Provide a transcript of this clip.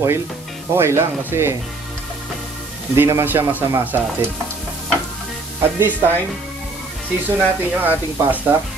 Oil, okay lang kasi hindi naman siya masama sa atin. At this time, season natin yung ating pasta.